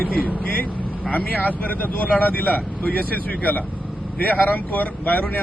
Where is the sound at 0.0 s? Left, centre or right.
Left.